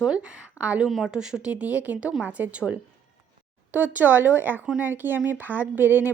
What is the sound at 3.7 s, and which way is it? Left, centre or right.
Speech, right.